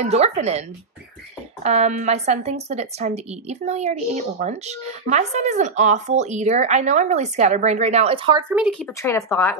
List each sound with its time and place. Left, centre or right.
0.0 s a woman's voice: right
8.5 s speech: centre
9.0 s speech: centre